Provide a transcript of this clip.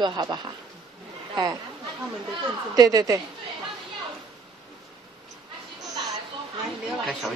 好不好？哎，对对对。